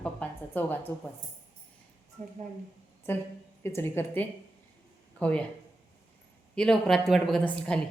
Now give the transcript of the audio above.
पप्पांचा, चौघांचा उपवास आहे. चल, खिचडी करते, खाऊया. ये लवकर, आत्ती वाट बघत असेल खाली.